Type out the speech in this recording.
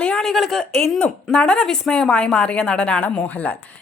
മലയാളികൾക്ക് എന്നും നടന വിസ്മയമായി മാറിയ നടനാണ് മോഹൻലാൽ.